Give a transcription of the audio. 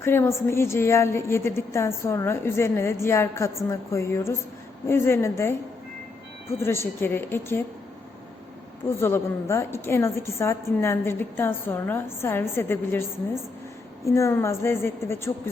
Kremasını iyice yedirdikten sonra üzerine de diğer katını koyuyoruz. Ve üzerine de pudra şekeri ekip buzdolabında en az 2 saat dinlendirdikten sonra servis edebilirsiniz. İnanılmaz lezzetli ve çok güzel.